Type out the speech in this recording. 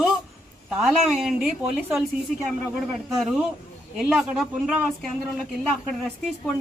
తాళం వేయండి, పోలీసు వాళ్ళు సీసీ కెమెరా కూడా పెడతారు. వెళ్ళి అక్కడ పునరావాస కేంద్రంలోకి వెళ్ళి అక్కడ రెస్ట్ తీసుకోండి.